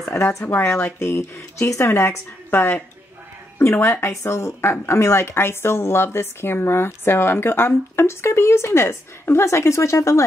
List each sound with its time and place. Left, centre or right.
0.0 s speech: left
0.5 s speech: left
2.5 s speech: left
3.5 s speech: left
4.1 s speech: left
4.6 s speech: left